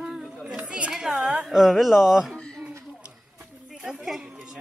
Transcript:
Peb los.